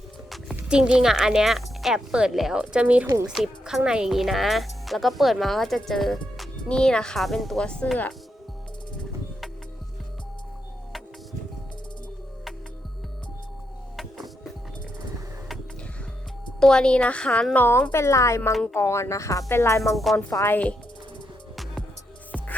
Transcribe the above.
จริงๆอ่ะอันเนี้ยแอบเปิดแล้วจะมีถุงซิปข้างในอย่างนี้นะ แล้วก็เปิดมาก็จะเจอนี่นะคะเป็นตัวเสื้อ ตัวนี้นะคะน้องเป็นลายมังกรนะคะ เป็นลายมังกรไฟ